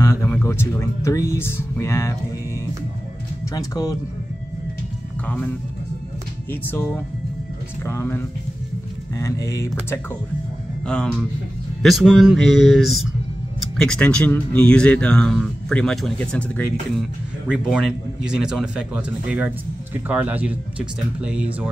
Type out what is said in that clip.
Then we go to Link 3s. We have a Transcode, common, Heatsoul, it's common, and a Protect Code. This one is extension. You use it pretty much when it gets into the grave. You can reborn it using its own effect while it's in the graveyard. It's a good card, allows you to extend plays or